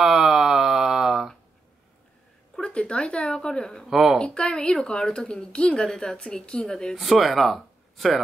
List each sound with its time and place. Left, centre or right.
0.0 s a sound: centre
2.5 s a sound: centre
3.3 s speech: centre
3.8 s speech: centre
4.2 s speech: left
7.0 s speech: centre